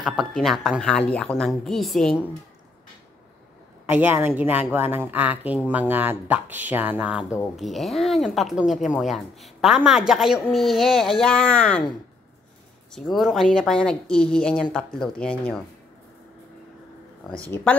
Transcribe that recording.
Kapag tinatanghali ako ng gising, ayan ang ginagawa ng aking mga daksya na doggy. Ayan, yung tatlong yan mo, yan. Tama, diyan kayo umihi. Ayan. Siguro kanina pa yan nag-ihian yung tatlo. Tingnan nyo. O, sige.